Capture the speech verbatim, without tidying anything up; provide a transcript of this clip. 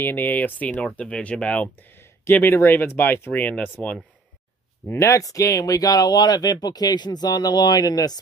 In the A F C North Division battle. Give me the Ravens by three in this one. Next game, we got a lot of implications on the line in this